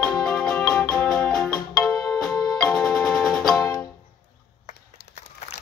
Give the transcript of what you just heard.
(no speech)